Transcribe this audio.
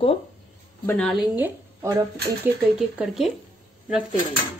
को बना लेंगे और अब एक एक एक एक करके रखते रहेंगे।